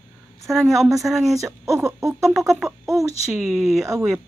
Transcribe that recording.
사랑해. 엄마 사랑해 해줘. 어구, 깜빡깜빡. 옳지. 아이고, 예뻐.